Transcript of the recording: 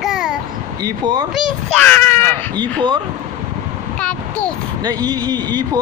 E for? Pizza. E for? नाही, E, E, E for.